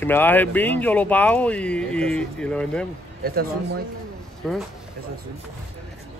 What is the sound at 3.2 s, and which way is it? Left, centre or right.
Speech, right.